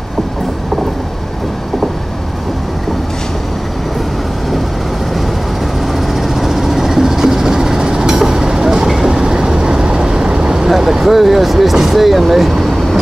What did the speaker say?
The crew here is used to seeing me.